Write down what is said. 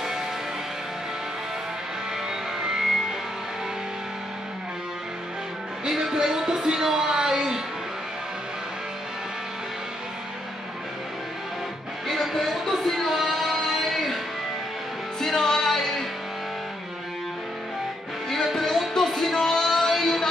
Y me pregunto si no hay. Y me pregunto si no hay. Si no hay. Y me pregunto si no hay una.